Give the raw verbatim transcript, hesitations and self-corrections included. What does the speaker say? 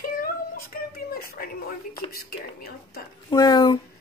You're almost gonna be my friend anymore if you keep scaring me like that. Well,